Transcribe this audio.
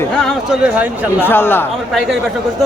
হ্যাঁ, আমার চলবে ভাই ইনশাআল্লাহ। ইনশাআল্লাহ। আমার পাইকারি ব্যবসা করতে।